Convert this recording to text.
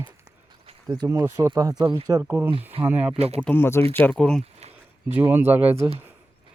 त्याच्यामुळं स्वतःचा विचार करून आणि आपल्या कुटुंबाचा विचार करून जीवन जगायचं.